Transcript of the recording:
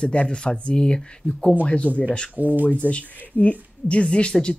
Deve fazer e como resolver as coisas. E desista de